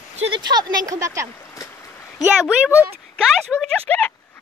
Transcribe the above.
To the top and then come back down. Yeah, we will. Guys, we're just gonna.